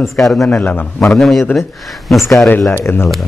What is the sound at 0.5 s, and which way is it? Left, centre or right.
Speech, left.